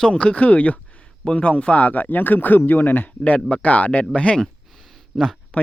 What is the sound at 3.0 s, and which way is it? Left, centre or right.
Speech, left.